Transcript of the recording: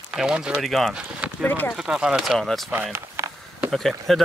Yeah, one's already gone. The other one took off on its own. That's fine. Okay, head down.